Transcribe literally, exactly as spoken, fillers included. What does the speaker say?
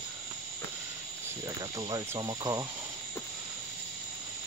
See, I got the lights on my car.